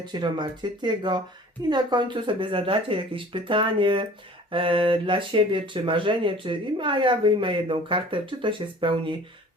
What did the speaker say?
Ciro Marchettiego i na końcu sobie zadacie jakieś pytanie dla siebie, czy marzenie, a ja wyjmę jedną kartę, czy to się spełni,